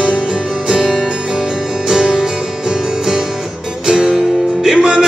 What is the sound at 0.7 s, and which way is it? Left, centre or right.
Music, centre.